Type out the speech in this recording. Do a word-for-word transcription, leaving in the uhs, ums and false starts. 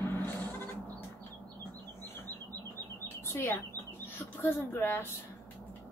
So yeah, we'll cut some grass.